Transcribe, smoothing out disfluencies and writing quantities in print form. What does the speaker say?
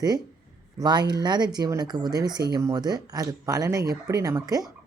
வாயில்லாத ஜீவனுக்கு உதவி செய்யும் போது அது பலனை எப்படி நமக்கு